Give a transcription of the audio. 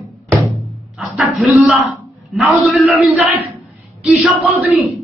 আস্তাগফিরুল্লাহ, নাউযুবিল্লাহ মিন যালিক। কি সব বলো তুমি?